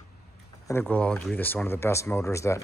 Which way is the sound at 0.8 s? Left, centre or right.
Centre.